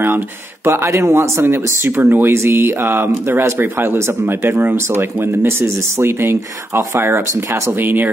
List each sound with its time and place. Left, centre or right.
0.7 s speech: right
1.4 s speech: right
7.8 s speech: right